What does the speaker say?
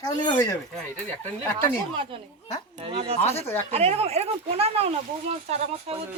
একটা নিলে হয়ে যাবে। একটা নিয়ে। হ্যাঁ, আছে তো একটা। আর এরকম এরকম পোনা নাও না বৌমা, চারা মাছ খাবো।